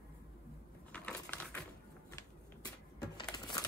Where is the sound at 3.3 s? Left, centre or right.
Centre.